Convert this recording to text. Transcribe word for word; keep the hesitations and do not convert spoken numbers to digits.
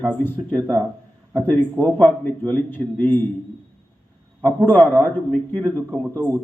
హవిస్సు చేత అతని కోపాగ్ని జ్వలించింది. అప్పుడు ఆ రాజు మిక్కిలి దుఃఖముతో.